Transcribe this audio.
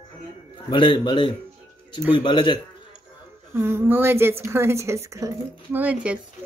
Молодец, молодец. 찐복이 молодец. Молодец, молодец, говорит. Молодец.